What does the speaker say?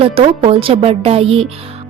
పోల్చబడ్డాయి.